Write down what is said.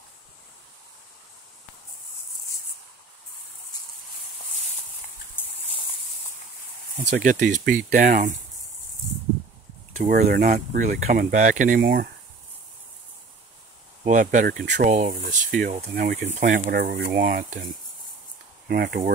Once I get these beat down to where they're not really coming back anymore, we'll have better control over this field, and then we can plant whatever we want and we don't have to worry.